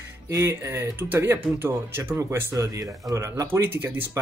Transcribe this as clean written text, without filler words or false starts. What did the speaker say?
E tuttavia appunto c'è proprio questo da dire. Allora, la politica di